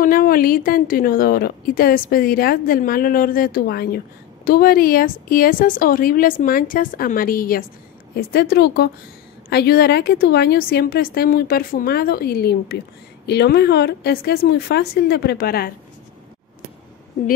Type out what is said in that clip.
Una bolita en tu inodoro y te despedirás del mal olor de tu baño, tuberías y esas horribles manchas amarillas. Este truco ayudará a que tu baño siempre esté muy perfumado y limpio. Y lo mejor es que es muy fácil de preparar.